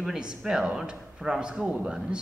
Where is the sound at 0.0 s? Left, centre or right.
Centre.